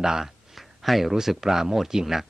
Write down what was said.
ดา ให้รู้สึกปราโมทย์ยิ่งนัก